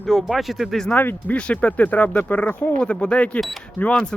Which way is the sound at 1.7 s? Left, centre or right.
Left.